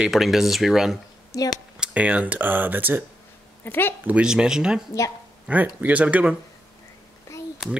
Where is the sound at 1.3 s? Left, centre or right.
Left.